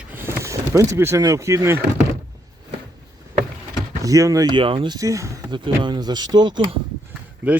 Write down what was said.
В принципі, все необхідне є в наявності. Закриваю на зашторку.